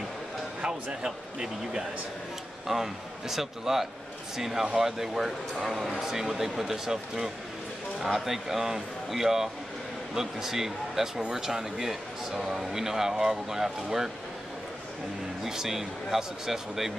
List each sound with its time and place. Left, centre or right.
0.6 s speech: centre
15.4 s speech: centre